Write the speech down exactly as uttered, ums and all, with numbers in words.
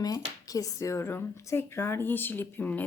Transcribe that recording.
Kesiyorum. Tekrar yeşil ipimle.